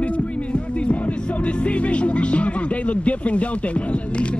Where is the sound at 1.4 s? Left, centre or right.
Left.